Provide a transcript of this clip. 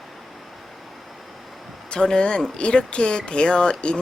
저는 이렇게 되어